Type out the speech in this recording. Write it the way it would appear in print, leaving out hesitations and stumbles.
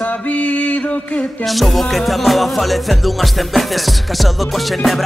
Soubo que te amaba falecendo unhas 100 veces. Casado coa Xenebra.